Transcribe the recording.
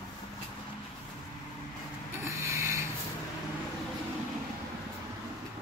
(no speech)